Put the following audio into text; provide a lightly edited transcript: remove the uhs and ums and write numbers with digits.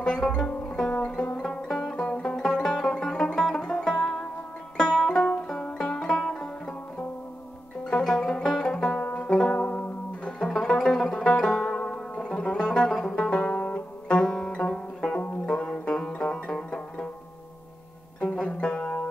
(no speech)